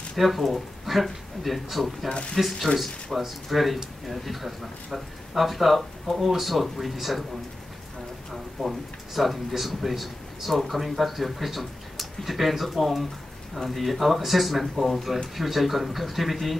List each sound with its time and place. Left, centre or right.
0.1 s speech: centre
2.0 s speech: left
2.3 s speech: centre
8.6 s speech: centre